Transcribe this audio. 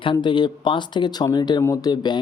এখান থেকে 5 থেকে 6 মিনিটের মধ্যে ব্যাংক।